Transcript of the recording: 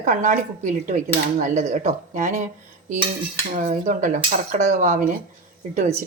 കണ്ണാടി കുപ്പിയിലിട്ട് വെക്കുന്നതാണ് നല്ലത് കേട്ടോ. ഞാൻ ഈ ഇതുണ്ടല്ലോ കർക്കിടക വാവിന് ഇട്ട് വെച്ചിട്ട്.